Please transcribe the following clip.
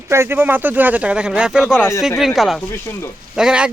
Price দিব মাত্র 2000 টাকা। দেখেন র্যাফেল করা sea green colour, খুবই সুন্দর। দেখেন।